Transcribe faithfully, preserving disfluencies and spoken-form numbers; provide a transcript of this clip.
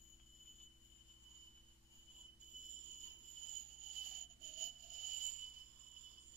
(no speech)